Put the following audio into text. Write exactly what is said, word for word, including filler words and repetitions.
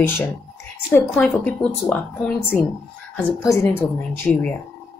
Instead of crying for people to appoint him as the president of Nigeria.